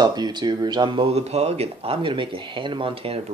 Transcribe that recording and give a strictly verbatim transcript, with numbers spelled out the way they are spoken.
Up, YouTubers? I'm Mo the Pug, and I'm gonna make a Hannah Montana.